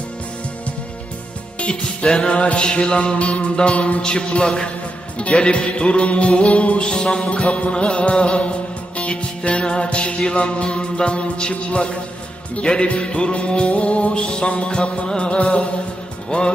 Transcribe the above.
İtten aç yılandan çıplak gelip durmuşsam kapına. İtten aç yılandan çıplak gelip durmuşsam kapına.